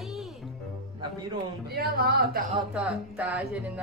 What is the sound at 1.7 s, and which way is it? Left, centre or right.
Speech, right.